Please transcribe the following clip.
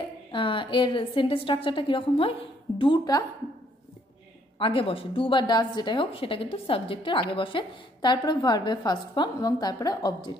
এর সেন্টেন্স স্ট্রাকচারটা কীরকম হয়? ডুটা আগে বসে, ডু বা ডাস যেটাই হোক সেটা কিন্তু সাবজেক্টের আগে বসে, তারপরে ভার্বের ফার্স্ট ফর্ম এবং তারপরে অবজেক্ট।